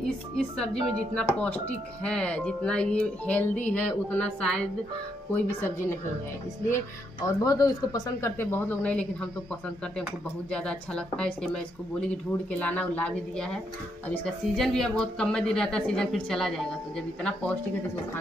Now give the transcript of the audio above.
इस सब्जी में जितना पौष्टिक है, जितना ये हेल्दी है, उतना शायद कोई भी सब्जी नहीं है। इसलिए और बहुत लोग इसको पसंद करते हैं, बहुत लोग नहीं, लेकिन हम तो पसंद करते हैं, हमको बहुत ज़्यादा अच्छा लगता है। इसलिए मैं इसको बोली कि ढूंढ के लाना, और ला भी दिया है। अब इसका सीजन भी है, बहुत कम में दिन रहता है सीजन, फिर चला जाएगा। तो जब इतना पौष्टिक है तो इसको खाना।